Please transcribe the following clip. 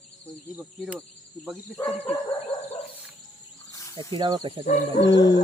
ही बघ, कीड बघ, ही बघितलीस कधी कीड? त्या किडावा कशात लिंबाच्या.